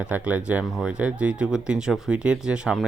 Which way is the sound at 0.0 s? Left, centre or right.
Centre.